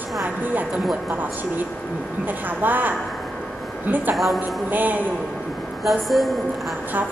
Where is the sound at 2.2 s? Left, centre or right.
Right.